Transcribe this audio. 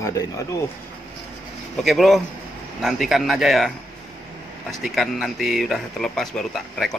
Ada ini. Aduh. Oke bro, nantikan aja ya. Pastikan nanti udah terlepas baru tak record.